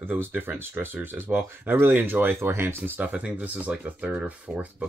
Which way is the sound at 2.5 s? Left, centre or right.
Right.